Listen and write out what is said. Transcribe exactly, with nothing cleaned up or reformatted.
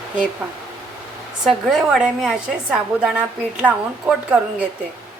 हे पहा, सगळे वडे मी असे साबुदाणा पीठ लावून कोट करून घेते.